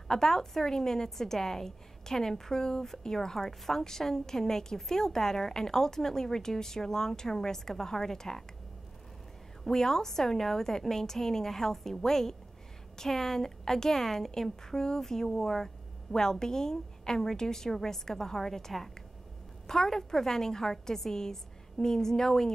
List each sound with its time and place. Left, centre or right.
0.1 s a woman's voice: centre
9.7 s a woman's voice: centre